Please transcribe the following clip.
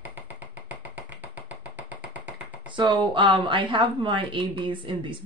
So I have my ABs in these